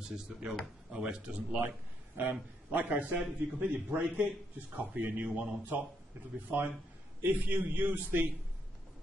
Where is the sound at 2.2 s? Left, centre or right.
Right.